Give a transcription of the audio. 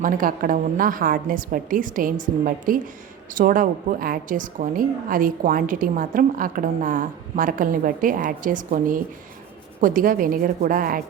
మనకు అక్కడ ఉన్న హార్డ్నెస్ బట్టి, స్టెయిన్స్ని బట్టి సోడా ఉప్పు యాడ్ చేసుకొని, అది క్వాంటిటీ మాత్రం అక్కడ ఉన్న మరకల్ని బట్టి యాడ్ చేసుకొని, కొద్దిగా వెనిగర్ కూడా యాడ్.